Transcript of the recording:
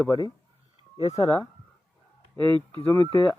পারি। এছাড়া এই জমিতে।